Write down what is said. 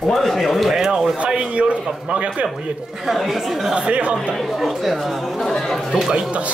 お前も一緒におええな、俺帰りに寄るとか真逆やもん、家と。正反対。どっか行ったし。